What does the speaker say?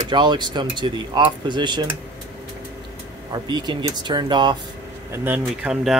Hydraulics come to the off position, our beacon gets turned off, and then we come down.